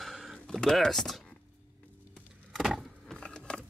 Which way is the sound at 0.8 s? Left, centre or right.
Centre.